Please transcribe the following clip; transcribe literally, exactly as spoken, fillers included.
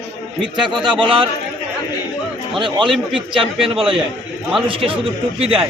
মিথ্যা কথা বলার মানে অলিম্পিক চ্যাম্পিয়ন বলা যায়। মানুষকে শুধু টুপি দেয়।